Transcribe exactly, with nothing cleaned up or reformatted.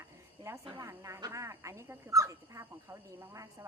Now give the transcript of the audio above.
แล้วสว่างนานมาก อันนี้ก็คือประสิทธิภาพของเขาดีมากๆส